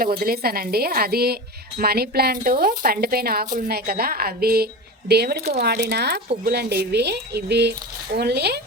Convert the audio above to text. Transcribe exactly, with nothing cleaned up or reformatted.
వదిలేసానండి. అది money plant పండిపోయిన ఆకులు ఉన్నాయి కదా, అవి దేవుడికి వాడిన పువ్వులండి ఇవి. ఇవి ఓన్లీ.